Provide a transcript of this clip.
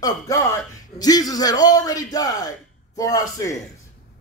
Of God, Jesus had already died for our sins.